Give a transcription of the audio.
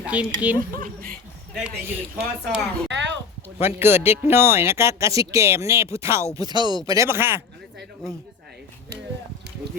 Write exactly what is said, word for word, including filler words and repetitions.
กินกิน ได้แต่ยืนข้อซอง วันเกิดเด็กน้อยนะคะกะสิแกมแน่ผู้เฒ่าผู้เฒ่าไปได้ปะค่ะ อะไรใส่น้องใส่